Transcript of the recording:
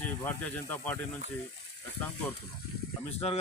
Bharatiya Janata party నుంచి ఖచ్చితంగా కోరుతున్నాం. కమిషనర్.